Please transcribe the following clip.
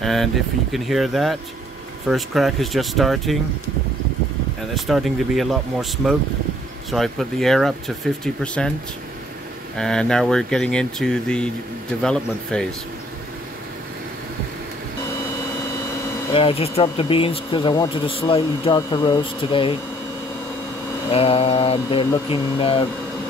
And if you can hear that, first crack is just starting, and there's starting to be a lot more smoke. So I put the air up to 50%, and now we're getting into the development phase. I just dropped the beans because I wanted a slightly darker roast today. They're looking